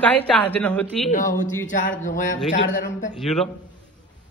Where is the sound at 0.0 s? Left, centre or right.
Centre.